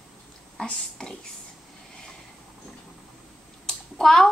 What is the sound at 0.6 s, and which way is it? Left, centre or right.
Speech, centre.